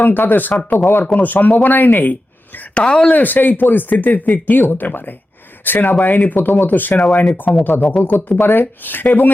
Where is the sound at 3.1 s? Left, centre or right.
Left.